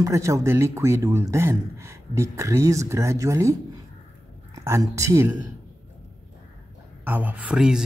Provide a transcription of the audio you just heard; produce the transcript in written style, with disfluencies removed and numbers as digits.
Temperature of the liquid will then decrease gradually until our freezing.